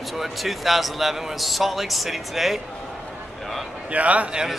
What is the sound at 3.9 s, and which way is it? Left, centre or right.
Speech, right.